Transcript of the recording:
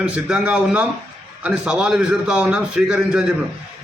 సిద్ధంగా ఉన్నాం అని సవాలు విసురుతూ ఉన్నాం, స్వీకరించని చెప్పినాం.